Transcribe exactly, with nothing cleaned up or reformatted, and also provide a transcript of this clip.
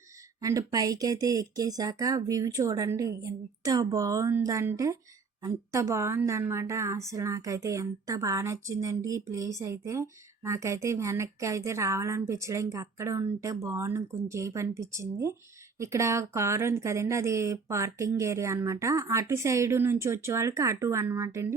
And పైకి అయితే ఎక్కేసాక view చూడండి ఎంత బాగుందంటే అంత బాగుందన్నమాట. అసలు నాకైతే ఎంత బాగా నచ్చిందండి ఈ ప్లేస్ అయితే. నాకైతే వెనక్కి అయితే రావాలనిపించలే, ఇంకా అక్కడ ఉంటే బాగుండు కొంచెంసేపు అనిపించింది. ఇక్కడ కారు ఉంది కదండి, అది పార్కింగ్ ఏరియా అనమాట. అటు సైడు నుంచి వచ్చే వాళ్ళకి అటు అనమాట అండి.